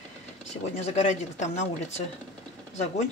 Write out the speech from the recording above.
Сегодня загородил там на улице загончик.